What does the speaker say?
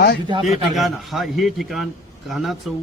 हे ठिकाण कान्हा चौक.